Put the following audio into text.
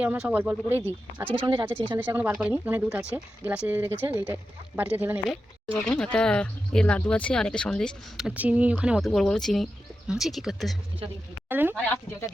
আমরা সব অল্প অল্প করেই দিই। আর চিনি সন্দেশ আছে, চিনি সন্দেশ এখনো বার করিনি। ওখানে দুধ আছে, গ্লাসে রেখেছে, এইটা বাটিতে ঢেলে নেবে। এরকম একটা লাড্ডু আছে আর একটা সন্দেশ আর চিনি, ওখানে অত বড় বড় চিনি। কি করতেছে?